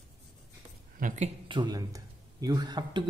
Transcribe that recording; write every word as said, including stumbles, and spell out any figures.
Okay, true length. You have to